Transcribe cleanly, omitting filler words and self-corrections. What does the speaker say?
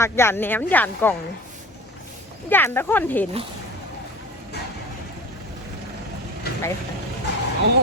มักย่านแหนมย่านกล่อง ย่านแต่คนเห็น ไป